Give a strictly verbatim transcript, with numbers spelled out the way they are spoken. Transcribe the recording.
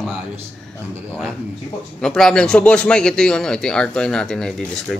Maayos. Sandali, ah. Sige po. No problem. So, Boss Mike, ito yung ano, ito yung R two I natin na i-display.